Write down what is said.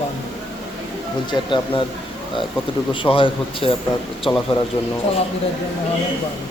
Wheel চেয়ারটা আপনার কতটুকু সহায়ক হচ্ছে আপনার চলাফেরার জন্য? চলাফেরার জন্য অনেক ভালো।